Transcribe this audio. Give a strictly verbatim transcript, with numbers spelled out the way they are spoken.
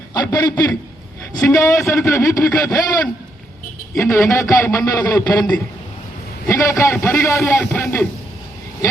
அர்ப்பணித்தீர். சிங்காசனத்தில் வீற்றிருக்கிற தேவன் இந்த எங்களுக்காய் மண்ணுலகிலே பிறந்தீர். எங்களுக்காய் பரிகாரியாய் பிறந்தீர்.